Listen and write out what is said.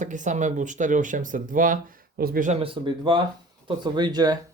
Takie same, był 4802. Rozbierzemy sobie dwa. To, co wyjdzie.